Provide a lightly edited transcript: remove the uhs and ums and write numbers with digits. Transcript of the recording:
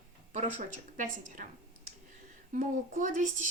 Порошочок 10 грам. Молоко.